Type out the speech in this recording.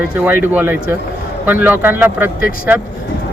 वाईट बोलायचं, पण लोकांना प्रत्यक्षात.